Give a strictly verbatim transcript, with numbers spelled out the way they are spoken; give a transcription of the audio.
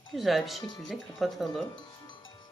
Güzel bir şekilde kapatalım.